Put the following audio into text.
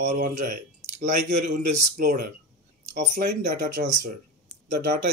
or OneDrive, like your Windows Explorer. Offline data transfer. The data